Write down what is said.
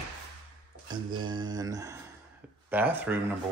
And then bathroom number